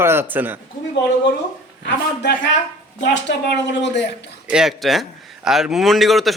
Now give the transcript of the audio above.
করা যাচ্ছে না। খুবই বড় গরু, আমার দেখা 10টা বড় গরুর মধ্যে একটা। একটা, হ্যাঁ? আর মুন্ডি গরু তো।